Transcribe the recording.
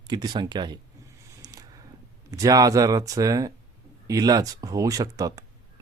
किती संख्या आहे? ज्या आजाराचे इलाज होऊ शकतात.